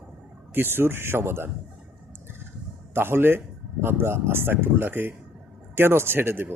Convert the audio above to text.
কিছুর সমাধান। তাহলে আমরা আস্তাগফিরুল্লাহকে কেন ছেড়ে দেব?